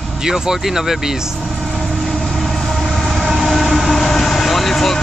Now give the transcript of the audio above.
Geo 40 90 20 only for.